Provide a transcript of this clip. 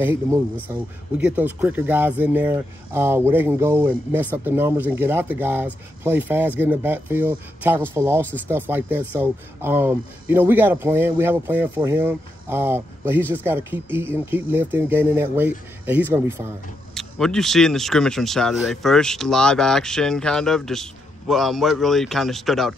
They hate to move. And so we get those quicker guys in there where they can go and mess up the numbers and get out the guys, play fast, get in the backfield, tackles for losses, stuff like that. So, you know, we got a plan. We have a plan for him, but he's just got to keep eating, keep lifting, gaining that weight, and he's going to be fine. What did you see in the scrimmage on Saturday? First live action, kind of, just what really kind of stood out?